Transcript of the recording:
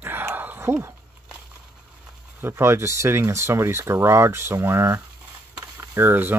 Whew. They're probably just sitting in somebody's garage somewhere. Arizona.